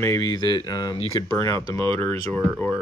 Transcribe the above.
Maybe that you could burn out the motors or